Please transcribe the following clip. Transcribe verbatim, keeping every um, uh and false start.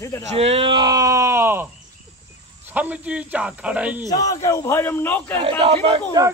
जी समझी चा खड़ई। चा के उभारम नौकर ताकी।